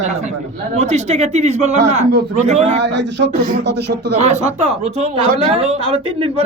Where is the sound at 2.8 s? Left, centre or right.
Right.